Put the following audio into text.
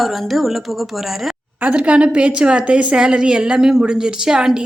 அவர் வந்து உள்ளே போக போகிறாரு. அதற்கான பேச்சுவார்த்தை, சேலரி எல்லாமே முடிஞ்சிருச்சு. அண்ட்.